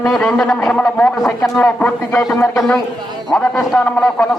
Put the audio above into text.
2 నిమిషముల 3 సెకండ్లో పూర్తి చేయడం జరిగింది. మొదటి స్థానంలో.